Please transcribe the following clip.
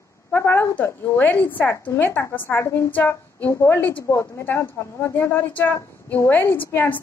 ବା ପାଳଭୂତ। You wear his shirt. ତୁମେ ତାଙ୍କ shirt ପିନ୍ଧିଛ। You hold his bow. ତୁମେ ତାଙ୍କ ଧନୁ ମଧ୍ୟ ଧରିଛ। You wear his pants.